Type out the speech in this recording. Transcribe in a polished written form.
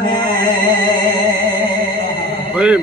है।